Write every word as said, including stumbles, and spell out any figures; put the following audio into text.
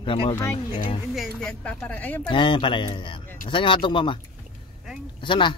Hindi, Yeah. Hindi, hindi. Agpapara. Ayan pala. Ayan pala, yan, yan. Nasaan yung hotdog, mama? Nasaan na?